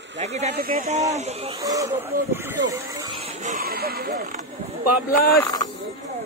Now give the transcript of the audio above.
Lagi satu kereta. 14.